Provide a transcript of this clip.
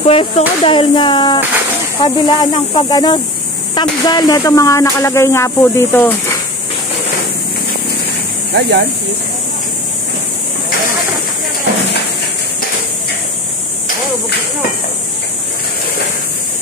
Pwesto ko dahil nga kabilaan ang pag tanggal na itong mga nakalagay nga po dito. Ayan.